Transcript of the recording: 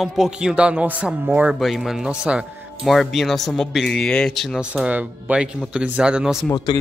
Um pouquinho da nossa morba aí, mano. Nossa morbinha, nossa mobilete, nossa bike motorizada, nosso motor.